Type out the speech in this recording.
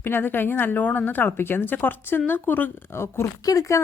പിന്നെ അത് കഴിഞ്ഞ് നല്ലോണം ഒന്ന് തിളപ്പിക്കുക. എന്ന് വെച്ചാൽ കുറച്ചൊന്ന് കുറുക്കിയെടുക്കുക.